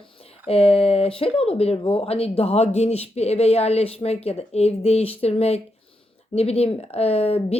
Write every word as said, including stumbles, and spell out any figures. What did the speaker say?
Ee, şey de olabilir bu, hani daha geniş bir eve yerleşmek ya da ev değiştirmek, ne bileyim e, bir